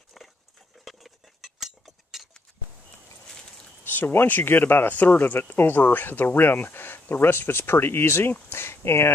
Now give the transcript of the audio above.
So once you get about a third of it over the rim, the rest of it's pretty easy. And